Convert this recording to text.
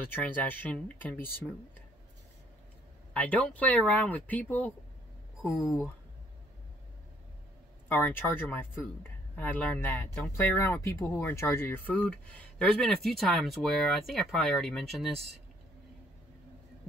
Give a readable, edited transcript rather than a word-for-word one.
The transaction can be smooth. I don't play around with people who are in charge of my food. I learned that. Don't play around with people who are in charge of your food. There's been a few times where, I think I probably already mentioned this,